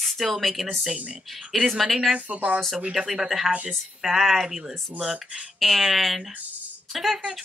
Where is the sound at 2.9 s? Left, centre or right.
Centre.